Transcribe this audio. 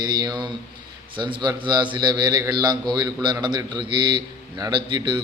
தெரியும். சன்ஸ்பர்ஸா சில வேலைகள்லாம் கோவிலுக்குள்ளே நடந்துகிட்டு இருக்கு, நடத்திட்டு.